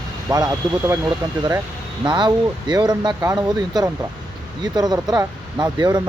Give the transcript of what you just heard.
ಭಾಳ ಅದ್ಭುತವಾಗಿ ನೋಡ್ಕೊಂತಿದ್ದಾರೆ. ನಾವು ದೇವರನ್ನು ಕಾಣುವುದು ಇಂಥವ್ರ ಹತ್ರ, ಈ ಥರದ ಹತ್ರ ನಾವು ದೇವರನ್ನು.